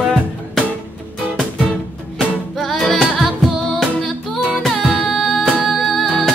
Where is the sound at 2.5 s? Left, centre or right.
Centre.